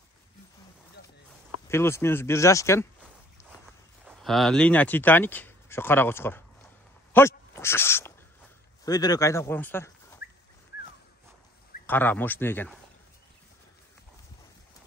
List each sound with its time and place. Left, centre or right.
1.7 s speech: centre
7.1 s a sound: centre
8.8 s speech: centre
11.8 s speech: centre